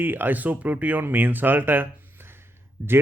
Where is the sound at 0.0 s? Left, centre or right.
Right.